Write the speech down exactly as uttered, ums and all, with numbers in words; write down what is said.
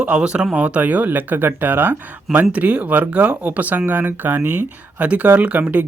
అవసరం అవుతాయో లెక్కగట్టారా? మంత్రి వర్గ ఉపసంఘానికి కానీ, అధికారుల కమిటీకి.